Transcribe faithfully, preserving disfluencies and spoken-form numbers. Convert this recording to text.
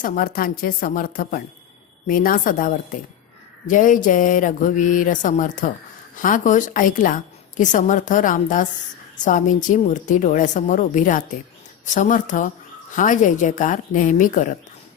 समर्थांचे समर्थपण. मीना सदावर्ते. जय जय रघुवीर समर्थ हा घोष ऐकला की समर्थ रामदास स्वामींची मूर्ती डोळ्यासमोर उभी राहते. समर्थ हा जय जयकार नेहमी करत.